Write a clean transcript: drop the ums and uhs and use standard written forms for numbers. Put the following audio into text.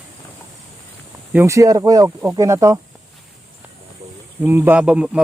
Yung CR kuya, okay na to? Yung baba,